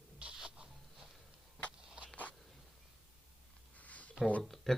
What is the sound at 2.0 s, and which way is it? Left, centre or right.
Biting, right.